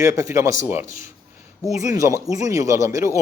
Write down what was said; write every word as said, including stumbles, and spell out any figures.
H P flaması vardır. Bu uzun zaman, uzun yıllardan beri.